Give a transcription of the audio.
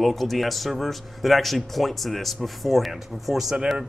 local DNS servers that actually point to this beforehand, before setting